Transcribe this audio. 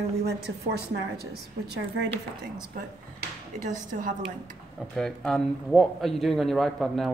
We went to forced marriages, which are very different things, but it does still have a link. Okay, and what are you doing on your iPad now?